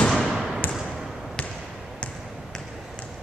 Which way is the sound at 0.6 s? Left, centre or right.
Left.